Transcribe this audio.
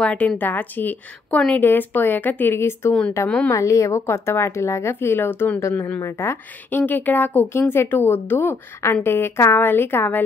వాటిని దాచి కొన్ని డేస్ పోయాక తిరిగిస్తూ ఉంటాము. మళ్ళీ ఏవో కొత్త వాటిలాగా ఫీల్ అవుతూ ఉంటుందన్నమాట. ఇంక ఇక్కడ కుకింగ్ సెట్ వద్దు అంటే కావాలి కావాలి.